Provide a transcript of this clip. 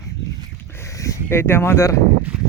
এইটা আমাদের।